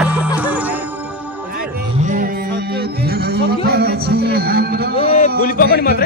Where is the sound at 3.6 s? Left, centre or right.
Right.